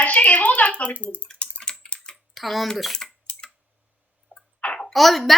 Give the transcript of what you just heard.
Gerçek eve odaklanıyorum. Tamamdır. Abi ben